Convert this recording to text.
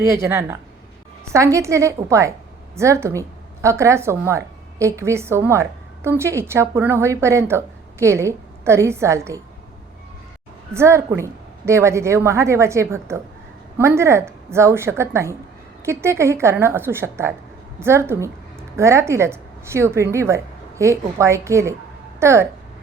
प्रियजनांना सांगितलेले उपाय जर तुम्ही 11 सोमवार, 21 सोमवार तुमची इच्छा पूर्ण होईपर्यंत केले तरी चालते. जर कुणी देवाधिदेव महादेवाचे भक्त मंदिरात जाऊ शकत नाही, कित्येकही कारणं असू शकतात. जर तुम्ही घरातीलच शिवपिंडीवर हे उपाय केले तर.